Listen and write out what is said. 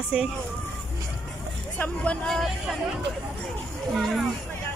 Kasi. Isang buwan at isang linggo.